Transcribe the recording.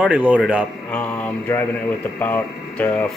Already loaded up. Driving it with about